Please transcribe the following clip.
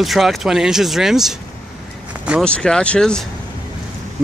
Truck, 20 inches rims, no scratches.